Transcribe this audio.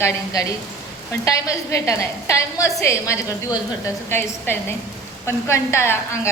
काढीन काढीन, पण टाईमच भेटा नाही. टाईमच आहे माझ्याकडे दिवसभर, तसं काहीच टाईम नाही, पण कंटाळा अंगा.